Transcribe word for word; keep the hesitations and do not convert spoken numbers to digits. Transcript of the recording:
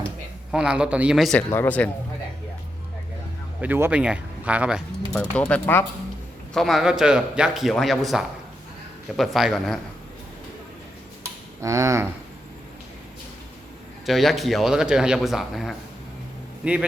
ห้องล้างรถตอนนี้ยังไม่เสร็จร้อยเปอร์เซ็นต์ ไปดูว่าเป็นไง พาเข้าไป เปิดตัวไปปั๊บ เข้ามาก็เจอยักษ์เขียวฮายาบุสะ เดี๋ยวเปิดไฟก่อนนะฮะ อ่า เจอยักษ์เขียวแล้วก็เจอฮายาบุสะนะฮะ นี่เป็น